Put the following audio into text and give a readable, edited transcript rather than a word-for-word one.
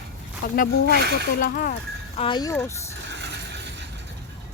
Pag nabuhay ko to lahat, ayos.